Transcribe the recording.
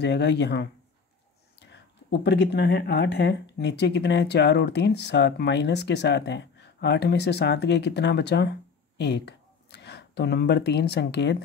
जाएगा यहाँ। ऊपर कितना है 8 है, नीचे कितना है 4 और 3 7, माइनस के साथ है। 8 में से 7 गए कितना बचा 1। तो नंबर 3 संकेत।